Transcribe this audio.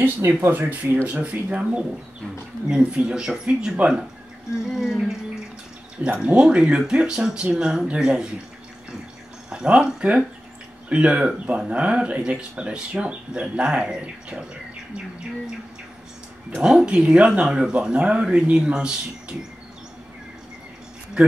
N'est pas une philosophie de l'amour, mais une philosophie du bonheur. L'amour est le pur sentiment de la vie, alors que le bonheur est l'expression de l'être. Donc, il y a dans le bonheur une immensité. Que